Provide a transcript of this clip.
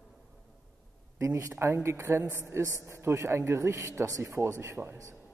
Die nicht eingegrenzt ist durch ein Gericht, das sie vor sich weiß.